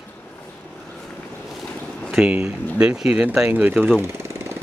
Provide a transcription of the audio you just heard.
Thì đến khi đến tay người tiêu dùng.